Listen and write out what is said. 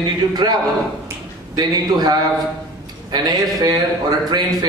Need to travel, they need to have an airfare or a train fare.